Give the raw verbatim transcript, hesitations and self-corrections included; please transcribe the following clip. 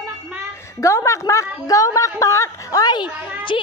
Go, Makmak! Go, Makmak! Oy! Chi.